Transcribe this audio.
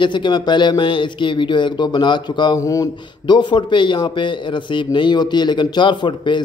जैसे कि मैं पहले इसकी वीडियो एक दो बना चुका हूँ। 2 फुट पे यहाँ पे रिसीव नहीं होती है, लेकिन 4 फुट पे।